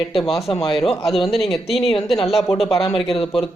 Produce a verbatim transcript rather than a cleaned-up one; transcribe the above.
எட்டு மாதம் ஆயிரும். அது வந்து நீங்கள் தீனி வந்து நல்லா போட்டு பராமரிக்கிறத பொறுத்து.